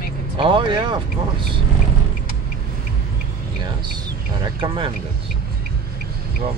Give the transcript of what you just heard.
Oh yeah, of course. Yes, I recommend it. Go.